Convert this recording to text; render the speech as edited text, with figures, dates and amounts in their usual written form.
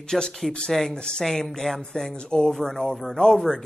Just keep saying the same damn things over and over and over again.